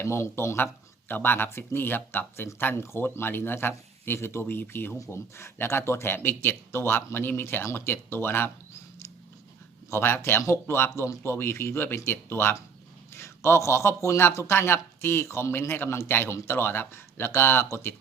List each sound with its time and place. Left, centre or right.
0.0 s speech: left
9.9 s speech: left